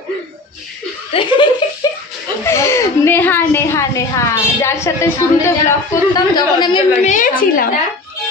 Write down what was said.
নেহা নেহা নেহা, যার সাথে শুরুতে ব্লগ করতাম যখন আমি মেয়ে ছিলাম।